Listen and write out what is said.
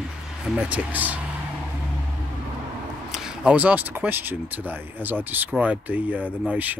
Hermetics. I was asked a question today as I described the notion.